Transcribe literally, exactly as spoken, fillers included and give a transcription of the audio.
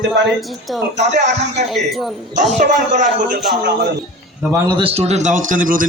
পারি মার্জিত তাদের আকাঙ্ক্ষাকে একজন লেখক বাস্তবায়ন করার এবং পর্যন্ত আমরা আমাদের সাংবাদিক। The Bangladesh টুডের দাউদকান্দি প্রতিনিধি।